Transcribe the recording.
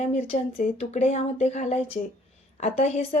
मिरच्यांचे तुकडे यामध्ये घालायचे. आता हे सर्व.